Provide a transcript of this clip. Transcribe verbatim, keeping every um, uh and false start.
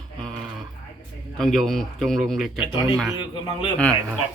อ่า ต้องโยงจงลงเหล็กจาก ตอน ตรงนู้นมา นี้คือกำลังเริ่มใส่ประกอบ